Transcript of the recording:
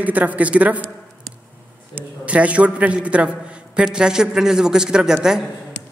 की तरफ। किसकी तरफ? थ्रेशोल्ड पोटेंशियल की तरफ। फिर थ्रेशोल्ड पोटेंशियल से वो किसकी तरफ जाता है?